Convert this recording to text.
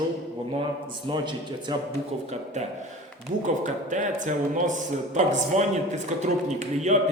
Вона значить, оця буковка Т. Буковка Т — це у нас так звані тискотропні клея.